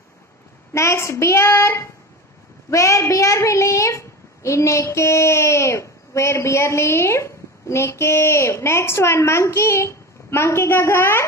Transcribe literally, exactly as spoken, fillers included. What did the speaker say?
Next, bear. Where bear will live? In a cave. Where bear live? In a cave. Next one, monkey. Monkey का घर?